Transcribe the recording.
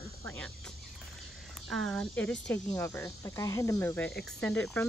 Plant. It is taking over. Like, I had to move it, extend it from